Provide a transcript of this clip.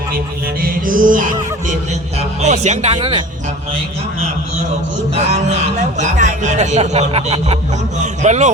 โอ้ เสียงดังนะเนี่ย ทำไมครับมาเมื่อเราคืนบ้านล่ะครับ บรรลุ